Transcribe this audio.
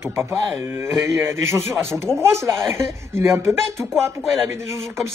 Ton papa, il a des chaussures, elles sont trop grosses là. Il est un peu bête ou quoi? Pourquoi il a mis des chaussures comme ça?